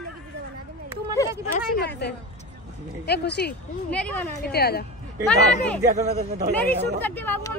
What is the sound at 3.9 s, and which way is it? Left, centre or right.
Speech, centre.